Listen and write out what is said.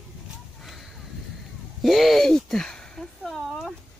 Eita! Só.